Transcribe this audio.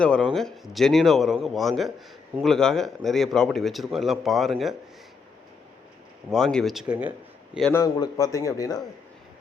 வரவங்க, ஜென்யூனாக வரவங்க வாங்க. உங்களுக்காக நிறைய ப்ராப்பர்ட்டி வச்சுருக்கோம். எல்லாம் பாருங்கள், வாங்கி வச்சுக்கோங்க. ஏன்னா உங்களுக்கு பார்த்தீங்க அப்படின்னா.